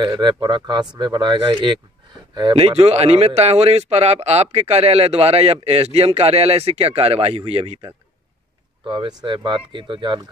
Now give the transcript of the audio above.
रैपुरा खास में बनाए गए, एक नहीं, जो अनियमितताएं हो रही उस पर आपके कार्यालय द्वारा या एसडीएम कार्यालय से क्या कार्रवाई हुई अभी तक? तो अब इस बात की तो जानकारी।